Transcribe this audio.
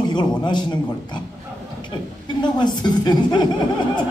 이걸 원하시는 걸까? 끝나고 했어도 되는데.